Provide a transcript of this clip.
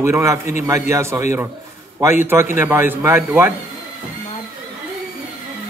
We don't have any mad ya saghira. What are you talking about is mad what? Mad.